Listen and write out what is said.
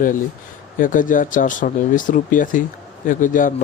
અમરેલી 1420 રૂપિયાથી 1000.